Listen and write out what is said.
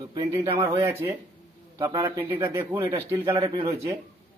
তো প্রিন্টিংটা আমার হয়ে আছে। তো আপনারা প্রিন্টিংটা দেখুন, এটা স্টিল কালারে প্রিন্ট হয়েছে।